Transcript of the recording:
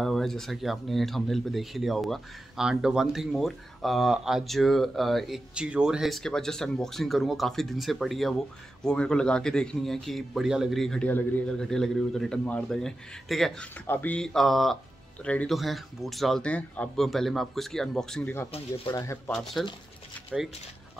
हुआ है, जैसा कि आपने थंबनेल पे देख ही लिया होगा। And one thing more, आज एक चीज़ और है, इसके बाद जस्ट अनबॉक्सिंग करूँगा। काफ़ी दिन से पड़ी है वो मेरे को लगा के देखनी है कि बढ़िया लग रही है, घटिया लग रही है। अगर घटिया लग रही हो तो रिटर्न मार देंगे, ठीक है। अभी रेडी तो हैं, बूट्स डालते हैं। अब पहले मैं आपको इसकी अनबॉक्सिंग दिखाता हूँ। ये पड़ा है पार्सल, राइट।